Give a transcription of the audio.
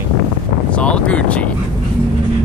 It's all Gucci.